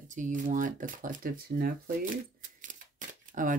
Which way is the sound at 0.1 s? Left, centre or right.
Right.